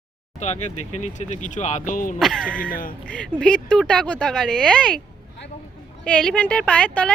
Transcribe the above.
তো আগে দেখে নিচ্ছে যে কিছু আদৌ নড়ছে কিনা। ভিত্তুটা কোথাকারে, এই এলিফ্যান্টের পায়ের তলায়।